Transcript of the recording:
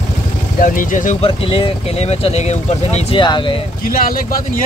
जब नीचे से ऊपर किले में चले गए, ऊपर से नीचे आ गए। किला अलग बात नहीं।